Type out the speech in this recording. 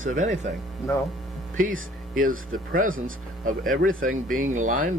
Of anything. No. Peace is the presence of everything being lined.